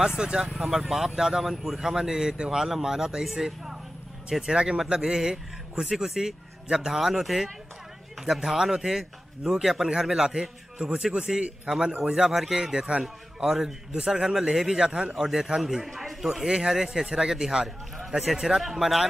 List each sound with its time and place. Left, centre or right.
0.2 s speech: centre
0.6 s speech: centre
13.0 s a man's voice: centre